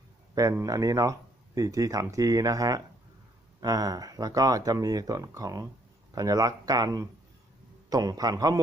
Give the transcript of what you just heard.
เป็นอันนี้เนาะ 4G 3G นะฮะ แล้วก็จะมีส่วนของสัญลักษณ์การ ส่งผ่านข้อมูล